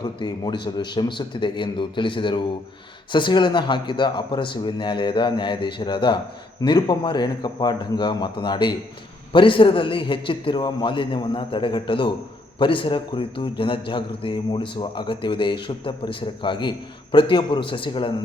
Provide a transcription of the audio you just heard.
ಜಾಗೃತಿ ಮೂಡಿಸಲು ಶ್ರಮಿಸುತ್ತಿದೆ ಎಂದು ತಿಳಿಸಿದರು. ಸಸಿಗಳನ್ನು ಹಾಕಿದ ಅಪರ ಸಿವಿಲ್ ನ್ಯಾಯಾಲಯದ ನ್ಯಾಯಾಧೀಶರಾದ ನಿರುಪಮ ರೇಣುಕಪ್ಪ ಢಂಗ ಮಾತನಾಡಿ, ಪರಿಸರದಲ್ಲಿ ಹೆಚ್ಚುತ್ತಿರುವ ಮಾಲಿನ್ಯವನ್ನು ತಡೆಗಟ್ಟಲು ಪರಿಸರ ಕುರಿತು ಜನಜಾಗೃತಿ ಮೂಡಿಸುವ ಅಗತ್ಯವಿದೆ. ಶುದ್ಧ ಪರಿಸರಕ್ಕಾಗಿ ಪ್ರತಿಯೊಬ್ಬರು ಸಸಿಗಳನ್ನು.